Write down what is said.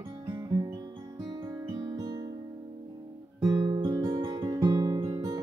(no speech)